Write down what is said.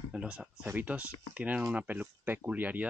Los cebitos tienen una peculiaridad.